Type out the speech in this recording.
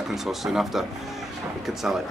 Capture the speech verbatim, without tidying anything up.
So soon after, we could sell it.